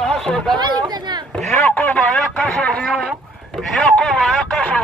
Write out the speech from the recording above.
Ya koma ya kashe biyu, ya koma ya kashe.